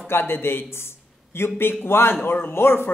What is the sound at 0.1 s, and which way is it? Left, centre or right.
A man's voice, left.